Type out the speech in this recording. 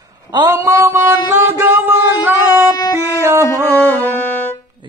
अमावा लगवला पिया हो।